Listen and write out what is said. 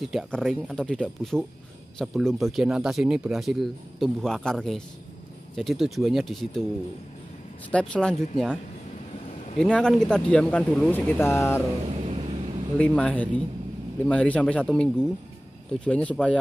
Tidak kering atau tidak busuk sebelum bagian atas ini berhasil tumbuh akar guys. Jadi tujuannya di situ. Step selanjutnya ini akan kita diamkan dulu sekitar 5 hari, 5 hari sampai 1 minggu. Tujuannya supaya